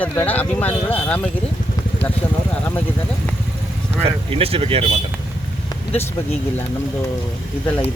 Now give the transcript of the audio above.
ಬೇಡ. ಅಭಿಮಾನಿಗಳು ಆರಾಮಾಗಿರಿ, ದರ್ಶನ್ ಅವರು ಆರಾಮಾಗಿದ್ದಾರೆ. ಇಂಡಸ್ಟ್ರಿ ಬಗ್ಗೆ ಯಾರು ಮಾತಾಡ್ತಾರೆ? ಇಂಡಸ್ಟ್ರಿ ಬಗ್ಗೆ ಈಗಿಲ್ಲ, ನಮ್ಮದು ಇದೆಲ್ಲ ಇದೆ.